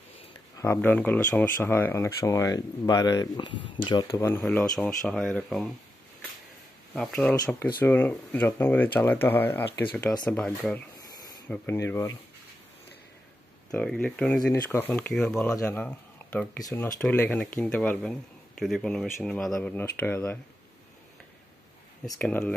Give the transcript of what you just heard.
Half down করলে সমস্যা হয়, অনেক সময় বাইরে ঝড় তুফান হলেও সমস্যা হয় এরকম। আফটার অল সব কিছু যত্ন করে চালাতে হয়, আর কিছুটা আছে ভাগ্যের উপর নির্ভর। তো ইলেকট্রনিক জিনিস কখন কী হয় বলা যায় না। তো কিছু নষ্ট হলে এখানে কিনতে পারবেন, যদি কোনো মেশিনের মাদারবোর্ড নষ্ট হয়ে যায়। স্ক্যানার।